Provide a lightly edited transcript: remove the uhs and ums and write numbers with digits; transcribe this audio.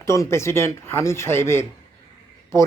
প্রাক্তন প্রেসিডেন্ট হামিদ সাহেবের।